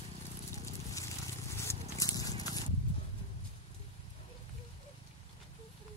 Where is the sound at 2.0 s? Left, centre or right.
Centre.